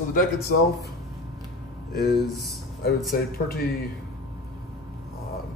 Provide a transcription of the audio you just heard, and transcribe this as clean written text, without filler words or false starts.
So the deck itself is, I would say, pretty